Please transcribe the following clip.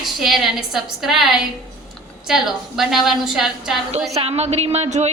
Share અને subscribe. ચાલો, બનાવવાનું ચાલુ. તો સામગ્રીમાં જોઈ.